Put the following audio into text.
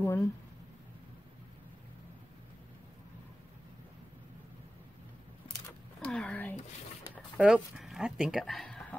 One. All right. Oh, I think.